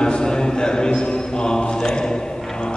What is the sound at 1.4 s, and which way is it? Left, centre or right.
Mantra, centre.